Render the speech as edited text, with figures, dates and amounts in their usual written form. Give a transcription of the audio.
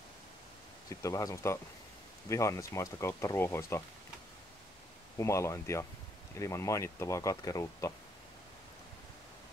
Sitten on vähän semmoista vihannesmaista kautta ruohoista humalointia ilman mainittavaa katkeruutta.